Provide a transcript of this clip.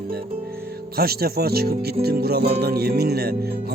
Kaç defa çıkıp gittim buralardan yeminle.